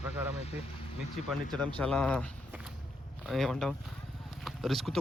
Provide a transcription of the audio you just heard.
ప్రకారం అయితే మిర్చి పండించడం చాలా ఏమంటాం రిస్క్తో.